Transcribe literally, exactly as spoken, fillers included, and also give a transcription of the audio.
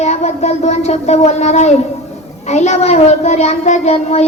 याबद्दल दोन शब्द बोलणार आहे. अहिल्याबाई होळकर यांचा जन्म.